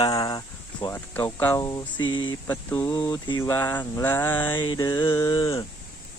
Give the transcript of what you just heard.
ฟอร์ดเก่าๆ สี่ประตูที่ว่างหลายเด้อ